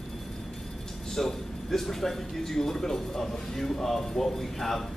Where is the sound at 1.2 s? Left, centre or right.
Centre.